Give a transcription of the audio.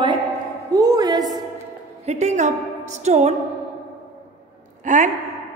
Who is hitting a stone and